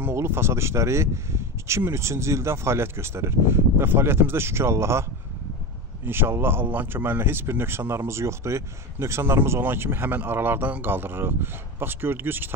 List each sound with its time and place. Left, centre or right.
0.1 s speech: right
6.0 s speech: right